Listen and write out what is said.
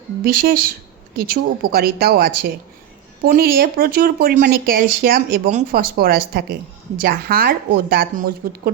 বিশেষ কিছু উপকারিতাও আছে। পনিরে প্রচুর পরিমাণে ক্যালসিয়াম এবং ফসফরাস থাকে, যা হাড় ও দাঁত মজবুত।